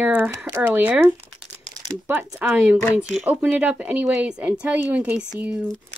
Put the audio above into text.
Earlier, but I am going to open it up anyways and tell you in case you